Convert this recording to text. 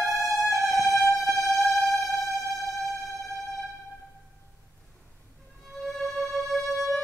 (no speech)